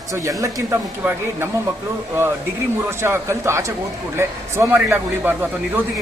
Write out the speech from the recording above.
So ಎಲ್ಲಕ್ಕಿಂತ ಮುಖ್ಯವಾಗಿ ನಮ್ಮ ಮಕ್ಕಳು ಡಿಗ್ರಿ 3 ವರ್ಷ ಕಲಿತು ಆಚೆಗೆ ಹೋದ ಕೂಡಲೇ ಸೋಮಾರಿಗಳಾಗಿ ಉಳಿಬಾರ್ದು ಅಥವಾ ನಿರುದ್ಯೋಗಿ.